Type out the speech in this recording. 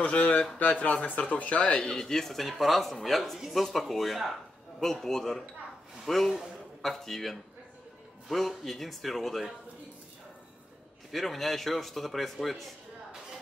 Уже 5 разных сортов чая, и действуют они по-разному. Я был спокоен, был бодр, был активен, был един с природой. Теперь у меня еще что-то происходит.